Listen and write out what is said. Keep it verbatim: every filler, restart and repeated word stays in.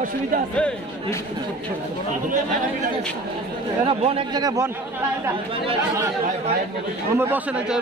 অসুবিধা আছে। বোন এক জায়গায় বোন বসেন।